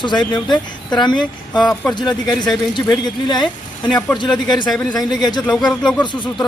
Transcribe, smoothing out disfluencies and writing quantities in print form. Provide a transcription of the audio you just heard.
साहेब नव्हते, तर आम्ही अप्पर जिल्हाधिकारी साहेब यांची भेट घेतलेली आहे आणि अप्पर जिल्हाधिकारी साहेबांनी सांगितले की याच्यात लवकरात लवकर सुसूत्र.